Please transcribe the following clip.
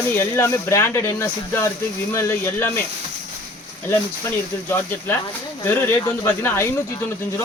எல்லாமே பிராண்டட் என்ன சித்தார்த்து, விமல் எல்லாமே எல்லாம் மிக்ஸ் பண்ணி இருக்குது ஜார்ஜெட்டில். வெறும் ரேட் வந்து பார்த்தீங்கன்னா 595 ரூபா.